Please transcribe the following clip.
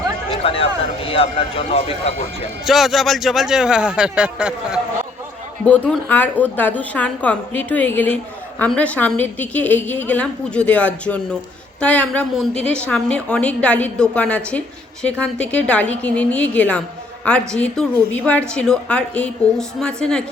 এখানে আপনার মেয়ে আপনার জন্য অপেক্ষা করছেন। চ চ, পালছ পালছ। বোধন আর ওর দাদু স্নান কমপ্লিট হয়ে গেলে আমরা সামনের দিকে এগিয়ে গেলাম পুজো দেওয়ার জন্য। তাই আমরা মন্দিরের সামনে অনেক ডালির দোকান আছে, সেখান থেকে ডালি কিনে নিয়ে গেলাম। আর যেহেতু রবিবার ছিল আর এই পৌষ মাসে নাকি।